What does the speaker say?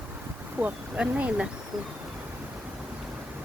พวกอันนี้นะ